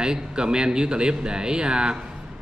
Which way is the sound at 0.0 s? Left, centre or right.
Centre.